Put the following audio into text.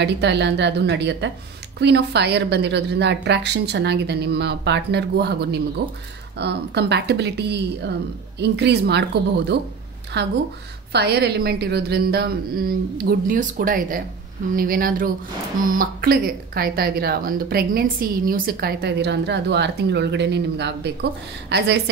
ನಡೀತಾ ಇಲ್ಲ ಅಂದರೆ ಅದು ನಡೆಯುತ್ತೆ. Queen of fire ಬಂದಿರೋದ್ರಿಂದ ಅಟ್ರಾಕ್ಷನ್ ಚೆನ್ನಾಗಿದೆ ನಿಮ್ಮ ಪಾರ್ಟ್ನರ್ಗೂ ಹಾಗೂ ನಿಮಗೂ. ಕಂಪ್ಯಾಟಿಬಿಲಿಟಿ ಇನ್ಕ್ರೀಸ್ ಮಾಡ್ಕೋಬಹುದು. ಹಾಗೂ ಫೈರ್ ಎಲಿಮೆಂಟ್ ಇರೋದ್ರಿಂದ ಗುಡ್ ನ್ಯೂಸ್ ಕೂಡ ಇದೆ. ನೀವೇನಾದರೂ ಮಕ್ಕಳಿಗೆ ಕಾಯ್ತಾ ಇದ್ದೀರಾ, ಒಂದು ಪ್ರೆಗ್ನೆನ್ಸಿ ನ್ಯೂಸಿಗೆ ಕಾಯ್ತಾ ಇದ್ದೀರಾ ಅಂದರೆ ಅದು 6 ತಿಂಗಳೊಳಗಡೆ ನಿಮ್ಗೆ ಆಗಬೇಕು. As I